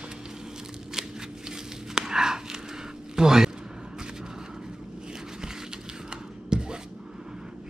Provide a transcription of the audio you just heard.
Boy.